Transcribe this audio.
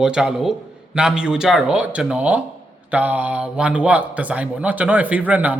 ဘောကျလို့နာမီကိုကြတော့ကျွန်တော်ဒါဝါနိုကဒီဇိုင်းပေါ့နော်ကျွန်တော်ရဲ့ favorite နာ။